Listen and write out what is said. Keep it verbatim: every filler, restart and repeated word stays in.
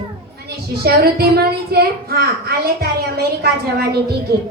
મને શિષ્યવૃત્તિ મળી છે? હા, આલે તારી અમેરિકા જવાની ટિકિટ.